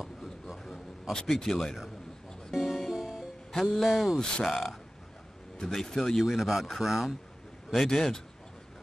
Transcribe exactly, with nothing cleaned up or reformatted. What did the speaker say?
I'll speak to you later. Hello, sir. Did they fill you in about Crown? They did.